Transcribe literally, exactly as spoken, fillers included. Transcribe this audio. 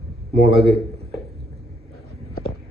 മുളക്.